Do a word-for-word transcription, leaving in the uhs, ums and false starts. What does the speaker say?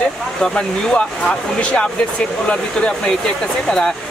তো আপনার নিউ উনিশে আপডেট সেটগুলোর ভিতরে আপনার এটা একটা সেট। আর।